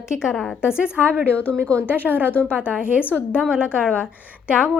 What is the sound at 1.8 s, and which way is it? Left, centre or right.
Speech, right.